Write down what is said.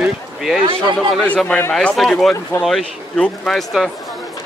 Wer ist schon alles einmal Meister geworden von euch? Jugendmeister?